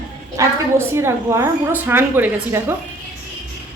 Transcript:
আজকে বসিয়ে রাখবো। হ্যাঁ, পুরো স্নান করে গেছি দেখো।